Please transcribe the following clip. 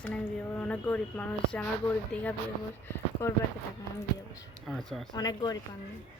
আমি বিয়ে করবো। অনেক গরিব মানুষ, যে আমার গরিব দেখা বিয়ে করবে আর কি, তাকে আমি বিয়ে বসবো। আচ্ছা আচ্ছা। অনেক গরিব আমি।